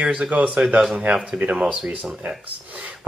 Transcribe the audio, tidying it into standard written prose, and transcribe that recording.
Years ago, so it doesn't have to be the most recent X.